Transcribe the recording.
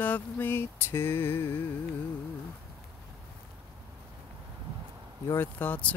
Love me too. Your thoughts.